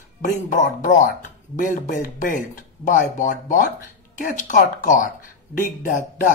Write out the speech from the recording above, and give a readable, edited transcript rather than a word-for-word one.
Bring, brought, brought, build, built, built, buy, bought, bought, catch, caught, caught, dig, dug, dug.